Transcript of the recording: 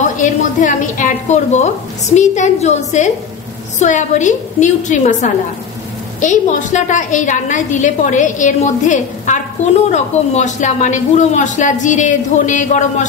এর মধ্যে আমি অ্যাড করব স্মিথ অ্যান্ড জোন্সের সয়াবড়ি নিউট্রি মশলা। এই মশলাটা এই রান্নায় দিলে পরে এর মধ্যে আর কোনো রকম মশলা, মানে গুঁড়ো মশলা, জিরে, ধনে, গরম মশলা।